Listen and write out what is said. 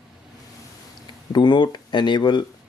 Do not enable